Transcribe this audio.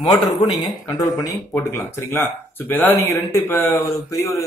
மோட்டருக்கும் நீங்க கண்ட்ரோல் பண்ணி போட்டுக்கலாம், சரிங்களா? ஸோ இப்போ ஏதாவது நீங்க ரெண்டு இப்போ ஒரு பெரிய ஒரு